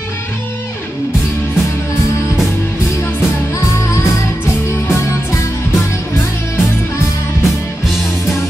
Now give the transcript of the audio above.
Keep yourself alive, keep yourself alive. Take you all your time and money, honey, you'll survive. Keep yourself.